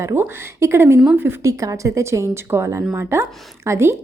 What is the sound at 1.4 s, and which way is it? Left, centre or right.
A woman's voice, right.